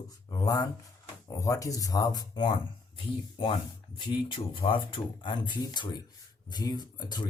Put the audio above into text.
Learn what is verb 1, V1, V2, verb 2 and V3.